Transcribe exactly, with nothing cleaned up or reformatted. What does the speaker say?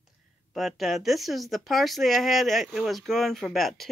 But uh, this is the parsley I had. It was growing for about two.